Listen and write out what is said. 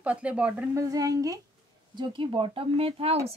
पतले बॉर्डर मिल जाएंगे, जो कि बॉटम में था उसी।